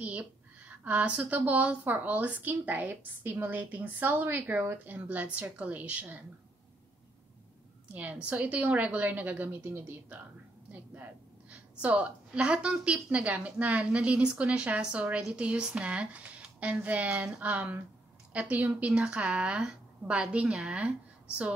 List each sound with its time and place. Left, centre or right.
0.0 s a woman's voice: centre
7.9 s a woman's voice: centre
11.8 s a woman's voice: centre